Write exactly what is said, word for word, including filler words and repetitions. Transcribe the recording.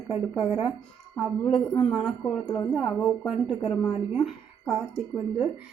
கடுப்பாகிறா. அவளுக்கு மனக்கோலத்தில் வந்து அவள் உட்காந்துட்டு இருக்கிற மாதிரியும் கார்த்திக் வந்து.